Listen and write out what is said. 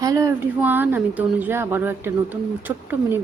Hello everyone, আমি তনুজা, আবারও একটা নতুন ছোট্ট মিনি।